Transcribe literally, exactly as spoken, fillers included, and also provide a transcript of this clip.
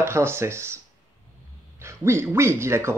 Princesse. Oui, oui, dit la.